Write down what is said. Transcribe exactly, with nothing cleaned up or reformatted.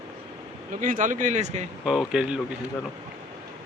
Location चालू केलेलं आहेस काय? हो, केली लोकेशन चालू.